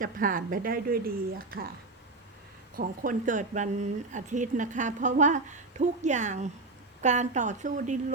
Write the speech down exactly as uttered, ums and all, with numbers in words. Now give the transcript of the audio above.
จะผ่านไปได้ด้วยดีอะค่ะ ของคนเกิดวันอาทิตย์นะคะ เพราะว่าทุกอย่างการต่อสู้ดิ้น